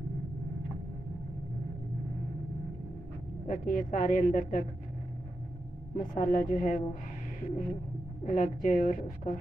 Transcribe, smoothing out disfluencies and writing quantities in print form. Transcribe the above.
ताकि ये सारे अंदर तक मसाला जो है वो लग जाए और उसका।